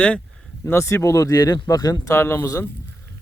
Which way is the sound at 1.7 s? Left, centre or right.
Left.